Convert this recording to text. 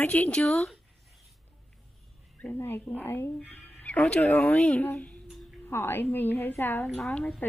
Nói chuyện chưa? Cái này cũng ấy. Ôi trời ơi. Hỏi mình hay sao nói mấy từ.